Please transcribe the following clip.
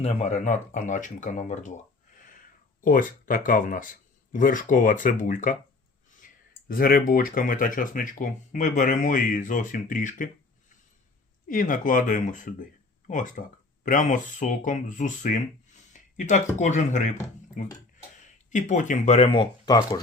Не маринад, а начинка номер 2. Ось така в нас вершкова цибулька з грибочками та часничком. Ми беремо її зовсім трішки і накладаємо сюди. Ось так. Прямо з соком, з усім. І так в кожен гриб. І потім беремо також.